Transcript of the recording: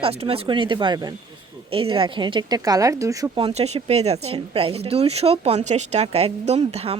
Customise করে নিতে পারবেন। এই যে দেখেন, এটা একটা কালার, 250-এ পেয়ে যাচ্ছেন। প্রাইস 250 টাকা, একদম ধাম।